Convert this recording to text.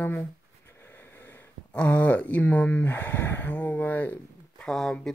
A imam, ovaj, pa.